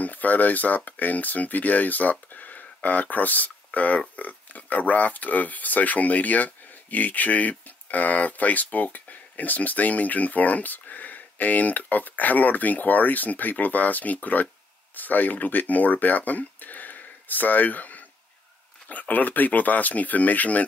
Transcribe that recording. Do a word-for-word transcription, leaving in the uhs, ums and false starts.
Photos up and some videos up uh, across uh, a raft of social media, YouTube, uh, Facebook, and some steam engine forums. And I've had a lot of inquiries and people have asked me could I say a little bit more about them. So a lot of people have asked me for measurement.